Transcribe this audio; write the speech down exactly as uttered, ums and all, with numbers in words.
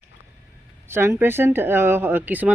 চাৰ্ণ patient কিছুমান।